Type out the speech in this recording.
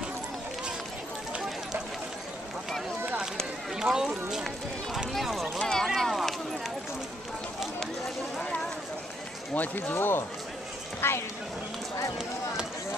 અહીંથી જુઓ.